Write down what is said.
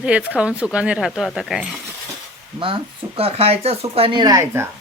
हेच खाऊन सुखाने राहतो आता काय. मग सुका खायचं, सुखाने राहायचा.